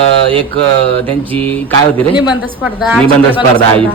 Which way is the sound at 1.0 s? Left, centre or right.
Centre.